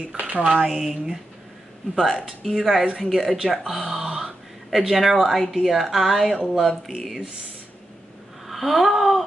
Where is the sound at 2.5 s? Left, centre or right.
Centre.